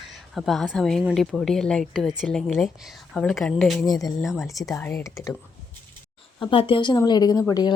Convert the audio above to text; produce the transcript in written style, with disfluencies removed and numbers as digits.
അപ്പോൾ ആ സമയം കൊണ്ട് ഈ പൊടിയെല്ലാം ഇട്ട് വെച്ചില്ലെങ്കിൽ അവൾ കണ്ടു കഴിഞ്ഞാൽ ഇതെല്ലാം വലിച്ച് താഴെ എടുത്തിടും. അപ്പോൾ അത്യാവശ്യം നമ്മൾ എടുക്കുന്ന പൊടികൾ.